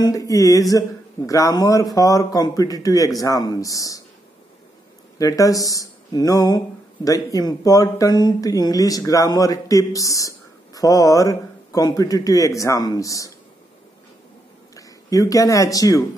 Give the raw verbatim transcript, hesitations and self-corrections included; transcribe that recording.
Is grammar for competitive exams. Let us know the important English grammar tips for competitive exams. You can achieve.